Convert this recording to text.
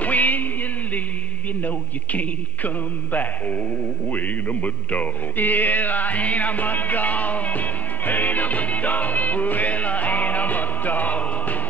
When you leave, you know you can't come back. Oh, ain't I'm a dog. Yeah, I ain't I'm a dog. Ain't I'm a dog. Well, I ain't I'm a dog.